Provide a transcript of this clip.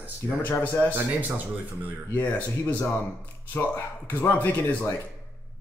Do you remember Travis S? That name sounds really familiar. Yeah, so he was, so because what I'm thinking is like,